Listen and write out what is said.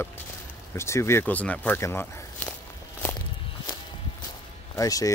There's two vehicles in that parking lot. I say.